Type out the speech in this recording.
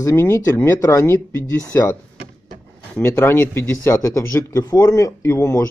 Заменитель Метронит 50. Метронит 50 это в жидкой форме, его можно